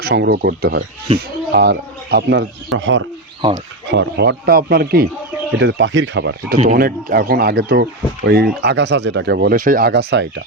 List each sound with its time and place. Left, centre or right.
0.0 s speech: right
1.1 s speech: centre
1.5 s speech: right
6.6 s speech: right